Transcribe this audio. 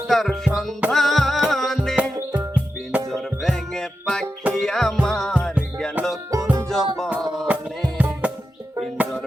তার সন্ধানে। পিঞ্জর ভেঙে পাখি আমার গেল কুঞ্জ বনে, পিঞ্জর।